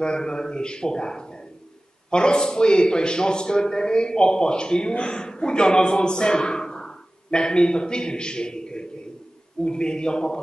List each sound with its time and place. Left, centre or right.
0.0 s a man's voice: left